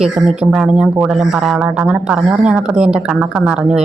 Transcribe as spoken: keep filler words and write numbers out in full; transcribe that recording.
ഒക്കെ നിൽക്കുമ്പോഴാണ് ഞാൻ കൂടുതലും പറയാറുള്ളത് കേട്ടോ. അങ്ങനെ പറഞ്ഞു പറഞ്ഞു വന്നപ്പോൾ എന്റെ കണ്ണൊക്കെ നിറഞ്ഞു പോയി.